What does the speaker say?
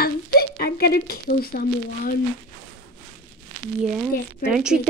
I'm gonna kill someone. Yeah. Don't you